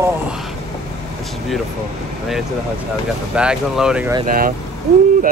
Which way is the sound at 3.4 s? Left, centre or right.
Centre.